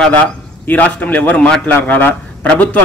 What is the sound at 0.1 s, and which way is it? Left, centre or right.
A man's voice, centre.